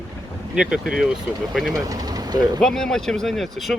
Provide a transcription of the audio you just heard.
Некоторые особи, понимаете? Вам нема чим зайнятися. Що